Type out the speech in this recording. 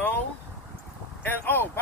And oh,